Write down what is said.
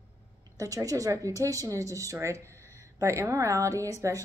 The church's reputation is destroyed by immorality, especially.